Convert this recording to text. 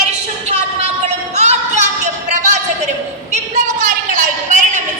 പരിശുദ്ധാത്മാക്കളും ആദ്യാന്ത്യ പ്രവാചകരും വിപ്ലവകാരികളായി പരിണമിച്ചു.